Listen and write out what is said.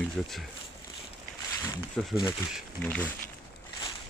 Rzeczy. Przeszłem jakieś może.